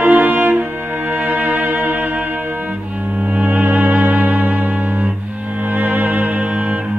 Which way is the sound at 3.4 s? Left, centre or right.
Right.